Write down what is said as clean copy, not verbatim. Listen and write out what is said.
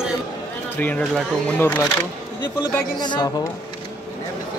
300 lot, 300 lot. Saaho.